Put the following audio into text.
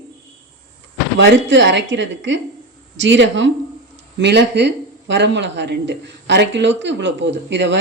வறுத்து அரைக்கிறதுக்கு ஜீரகம், மிளகு, வரமிளகா 2. அரை கிலோவுக்கு இவ்வளோ போதும். இதை.